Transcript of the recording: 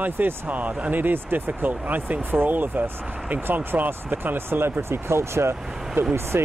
Life is hard and it is difficult, I think, for all of us, in contrast to the kind of celebrity culture that we see.